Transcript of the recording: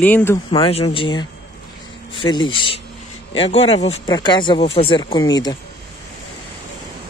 Lindo, mais um dia feliz. E agora vou para casa, vou fazer comida.